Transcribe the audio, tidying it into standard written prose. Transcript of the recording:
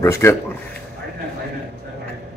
Brisket.